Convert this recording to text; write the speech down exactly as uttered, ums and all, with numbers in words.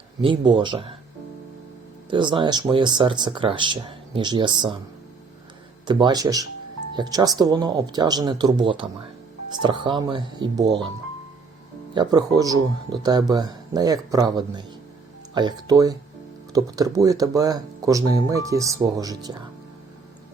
Мій Боже, Ти знаєш моє серце краще, ніж я сам. Ти бачиш, як часто воно обтяжене турботами, страхами і болем. Я приходжу до Тебе не як праведний, а як той, хто потребує Тебе кожної миті свого життя.